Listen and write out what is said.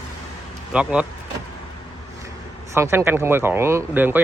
ล็อกรถ ฟังก์ชันการขโมยของเดิมก็